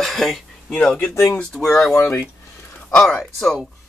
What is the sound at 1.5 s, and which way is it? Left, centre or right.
Speech, centre.